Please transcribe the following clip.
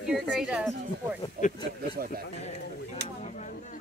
You're a great sport. That's my back.